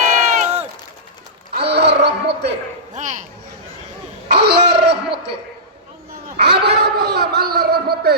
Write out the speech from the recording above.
আল্লাহর রহমতে, আল্লাহর রহমতে, আবারও বললাম, আল্লাহর রহমতে।